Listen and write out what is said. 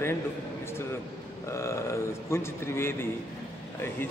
Friend Mr. Kunj Trivedi, he